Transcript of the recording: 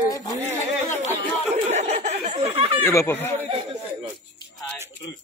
ए बापा।